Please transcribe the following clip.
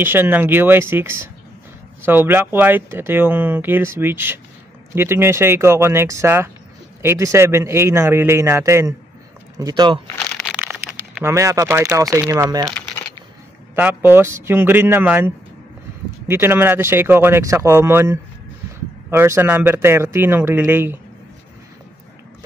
Ng GY6. So black white, ito yung kill switch. Dito nyo siya i-connect sa 87A ng relay natin. Dito. Mamaya papakita ko sa inyo mamaya. Tapos yung green naman, dito naman natin siya i-connect sa common or sa number 30 ng relay.